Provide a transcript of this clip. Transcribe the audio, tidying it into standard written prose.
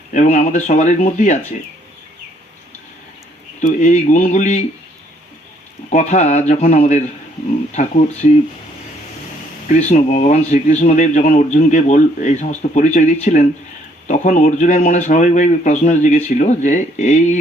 এবং আমাদের সবারই মধ্যেই আছে। তো এই গুণগুলি কথা যখন আমাদের ঠাকুর শ্রী কৃষ্ণ, ভগবান শ্রীকৃষ্ণদেব যখন অর্জুনকে এই সমস্ত পরিচয় দিচ্ছিলেন, তখন অর্জুনের মনে স্বাভাবিকভাবে প্রশ্ন জেগেছিল যে এই